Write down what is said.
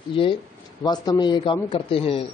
ये वास्तव में ये काम करते हैं।